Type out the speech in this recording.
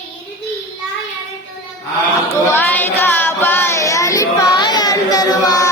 இறுதி இல்லாய் அனைத்துலகும். ஆக்குவாய், காப்பாய், அளிப்பாய், அருள்தருவாய்.